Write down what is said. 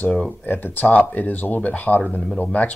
So at the top, it is a little bit hotter than the middle. Max